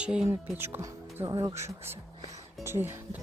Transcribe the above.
Ще й на пічку залишилося. Чи